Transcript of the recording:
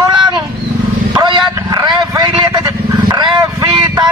Ulang proyek revitalisasi.